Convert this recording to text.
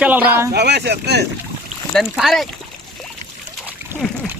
వెళ్ళరా. దాన్ని కారే.